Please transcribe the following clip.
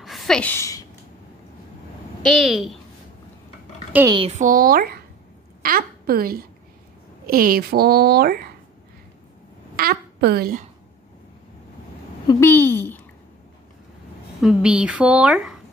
Fish. A. A for apple. A for apple. B. B for